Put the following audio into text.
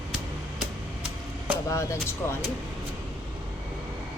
బాగా దంచుకోవాలి.